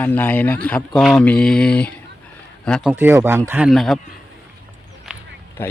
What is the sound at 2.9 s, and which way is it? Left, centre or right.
Speech, centre.